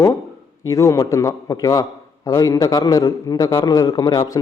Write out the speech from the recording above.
இதுவும் மட்டும்தான். ஓகேவா? அதாவது இந்த கார்னர் இருக்க மாதிரி ஆப்ஷன்.